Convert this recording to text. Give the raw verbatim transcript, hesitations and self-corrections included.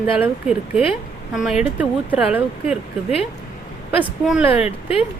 இந்த அளவுக்கு இருக்குது. நம்ம எடுத்து ஊற்றுற அளவுக்கு இருக்குது. இப்போ ஸ்பூனில் எடுத்து.